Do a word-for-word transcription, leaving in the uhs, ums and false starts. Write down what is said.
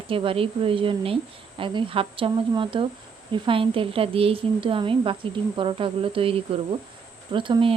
একেবারেই প্রয়োজন নেই। একদম হাফ চামচ মতো রিফাইন তেলটা দিয়েই কিন্তু আমি বাকি ডিম পরোটাগুলো তৈরি করব। প্রথমে।